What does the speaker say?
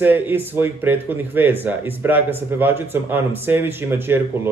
Iz svojih prethodnih veza. Iz braka sa pevačicom Anom Sević ima ćerku.